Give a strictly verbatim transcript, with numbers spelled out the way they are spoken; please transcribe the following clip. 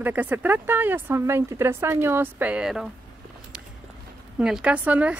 De qué se trata, ya son veintitrés años, pero en el caso no es.